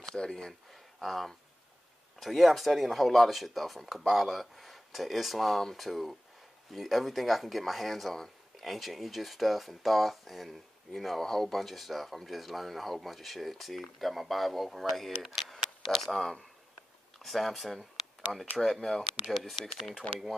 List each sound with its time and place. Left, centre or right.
0.1 s speech: centre
0.9 s speech: centre
15.4 s a sound: centre
17.2 s speech: centre
18.8 s speech: centre
20.0 s speech: left